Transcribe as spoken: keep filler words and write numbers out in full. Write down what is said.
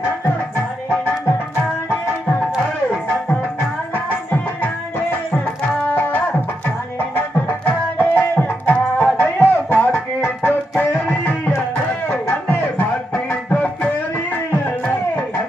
பாக்கி தொக்கேரியல அண்ணே பாக்கி தொக்கேரியல.